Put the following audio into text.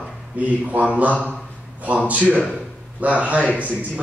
มีความรักความเชื่อและให้สิ่งที่